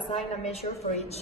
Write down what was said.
Assign a measure for each.